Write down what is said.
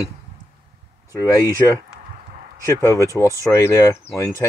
Through Asia, ship over to Australia. My intention.